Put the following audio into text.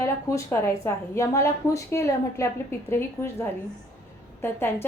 खुश करायचं आहे. यमाला खुश केलं म्हटलं आपली पितरेही खुश झाली. तर त्यांच्या.